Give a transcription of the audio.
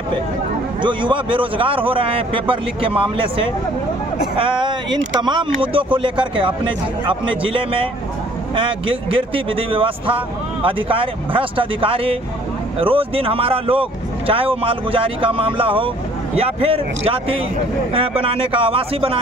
जो युवा बेरोजगार हो रहे हैं पेपर लीक के मामले से, इन तमाम मुद्दों को लेकर के अपने अपने ज़िले में गिरती विधि व्यवस्था, अधिकारी, भ्रष्ट अधिकारी, रोज़ दिन हमारा लोग, चाहे वो मालगुजारी का मामला हो या फिर जाति बनाने का, आवासीय बनाने।